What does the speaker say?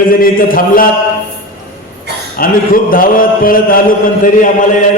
इथं थांबलात. आम्ही खूप धावत पळत आलो, पण तरी आम्हाला यायला.